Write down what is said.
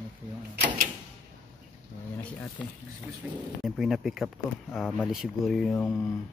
Yan po yung ano. So, yan na si ate. Yan po yung na-pick up ko. Mali siguro yung